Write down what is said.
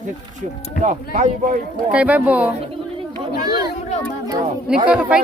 자, 가위바위보. Kay Babo. Nicole, fight.